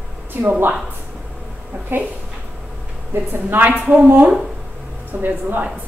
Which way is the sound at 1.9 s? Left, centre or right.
Right.